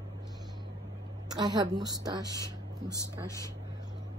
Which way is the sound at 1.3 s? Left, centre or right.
Centre.